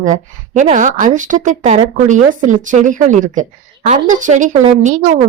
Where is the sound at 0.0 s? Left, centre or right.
Right.